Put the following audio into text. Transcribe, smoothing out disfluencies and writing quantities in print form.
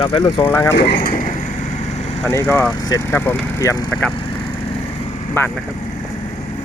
เราไปรุ่นส่งลังครับผม ตอนนี้ก็เสร็จครับผมเตรียมจะกลับ บ้านนะครับ